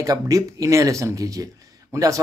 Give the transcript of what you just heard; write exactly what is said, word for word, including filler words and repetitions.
आप deep inhalation कीजिए। उनका।